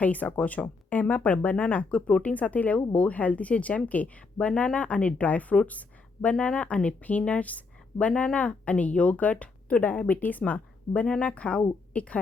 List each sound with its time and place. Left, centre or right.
0.0 s speech: left